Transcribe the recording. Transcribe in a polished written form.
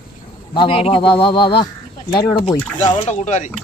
വാ വാ വാ വാ വാ വാ വാ, എല്ലാവരും ഇവിടെ പോയി. ഇത് അവളുടെ കൂട്ടുകാരി.